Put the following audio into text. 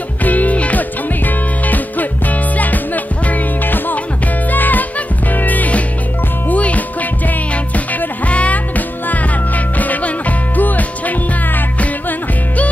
Be good to me. You could set me free. Come on, set me free. We could dance, we could have the moonlight, feeling good tonight, feeling good.